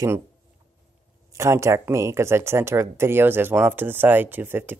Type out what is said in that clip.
can contact me, because I sent her videos. There's one off to the side, 250.